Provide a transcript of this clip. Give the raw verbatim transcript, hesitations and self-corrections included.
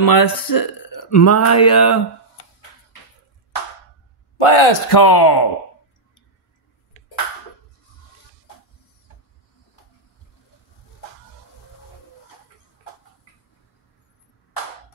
My, my, uh, last call.